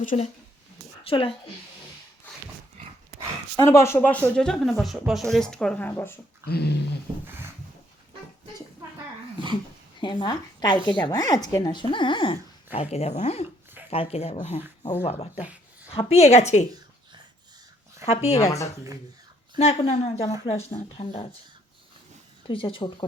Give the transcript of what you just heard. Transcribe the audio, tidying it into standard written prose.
চলে চলে, এখানে বসো বসো জোজো, এখানে বসো বসো, রেস্ট করো। হ্যাঁ বসো। হ্যাঁ মা, কালকে যাবো। হ্যাঁ, আজকে না শোনা, হ্যাঁ কালকে যাবো, হ্যাঁ কালকে যাবো। হ্যাঁ, ও বাবা, তা হাঁপিয়ে গেছে, হাঁপিয়ে গেছে। না এখন না, না জামা খুলে আস না, ঠান্ডা আছে। তুই যা ছোট করে।